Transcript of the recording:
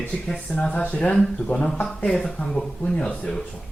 예측했으나 사실은 그거는 확대 해석한 것 뿐이었어요. 그렇죠?